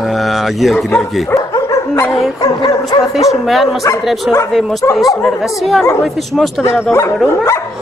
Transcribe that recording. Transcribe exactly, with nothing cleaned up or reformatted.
Αγία Κυριακή. Ναι, έχουμε πει να προσπαθήσουμε, αν μας επιτρέψει ο Δήμος τη συνεργασία, να βοηθήσουμε όσο το δυνατόν μπορούμε.